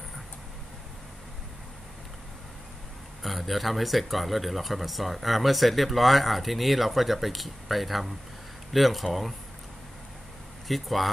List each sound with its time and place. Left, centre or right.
3.2 s speech: centre
10.7 s speech: centre